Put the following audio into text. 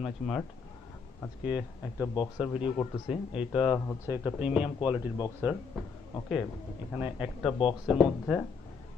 Matching mart. আজকে একটা boxer video করতেছি। এটা হচ্ছে একটা প্রিমিয়াম কোয়ালিটির বক্সার। ওকে, এখানে একটা বক্সের মধ্যে